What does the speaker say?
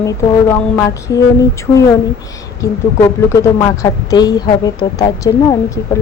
আমি তো রং মাখিও নি, ছুঁইও নি, কিন্তু গবলুকে তো মাখাতেই হবে। তো তার জন্য আমি কী করলাম।